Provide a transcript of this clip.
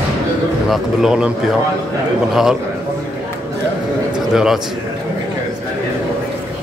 هنا قبل الاولمبيا بالنهار تحضيرات.